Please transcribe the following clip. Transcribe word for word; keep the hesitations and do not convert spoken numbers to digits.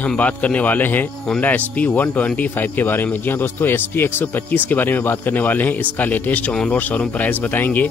हम बात करने वाले हैं Honda S P one twenty five के बारे में। जी हाँ दोस्तों, एस पी एक सौ पच्चीस के बारे में बात करने वाले हैं। इसका latest on road showroom price बताएंगे।